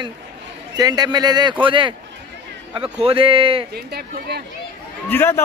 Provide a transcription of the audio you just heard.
Chain tap में ले दे, खो दे, अबे खो दे। चेन टैप खो गया। जिधर।